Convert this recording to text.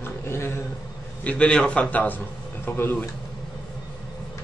Il veliero fantasma, è proprio lui.